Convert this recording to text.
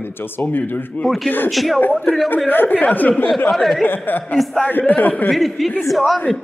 Eu sou humilde, eu juro. Porque não tinha outro, ele é o melhor Pedro. Olha aí, Instagram, verifica esse homem.